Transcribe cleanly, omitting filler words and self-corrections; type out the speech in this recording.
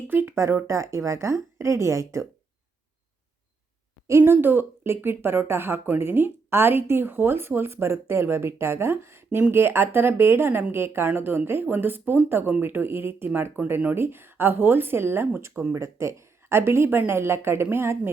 Liquid paratha ಇವಾಗ ready ಆಯಿತು. ಇನ್ನೊಂದು ಲಿಕ್ವಿಡ್ ಪರೋಟ ಹಾಕ್ಕೊಂಡಿದ್ದೀನಿ. ಆ ರೀತಿ ಹೋಲ್ಸ್ ಹೋಲ್ಸ್ ಬರುತ್ತೆ ಅಲ್ವಾ ಬಿಟ್ಟಾಗ, ನಿಮಗೆ ಆ ಥರ ಬೇಡ ನಮಗೆ ಕಾಣೋದು ಅಂದರೆ ಒಂದು ಸ್ಪೂನ್ ತೊಗೊಂಬಿಟ್ಟು ಈ ರೀತಿ ಮಾಡಿಕೊಂಡ್ರೆ ನೋಡಿ, ಆ ಹೋಲ್ಸ್ ಎಲ್ಲ ಮುಚ್ಕೊಂಡ್ಬಿಡುತ್ತೆ. ಆ ಬಿಳಿ ಬಣ್ಣ ಎಲ್ಲ ಕಡಿಮೆ ಆದಮೇಲೆ.